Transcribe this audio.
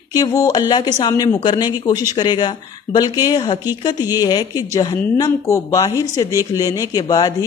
कि वो अल्लाह के सामने मुकरने की कोशिश करेगा, बल्कि हकीकत ये है कि जहन्नम को बाहर से देख लेने के बाद ही।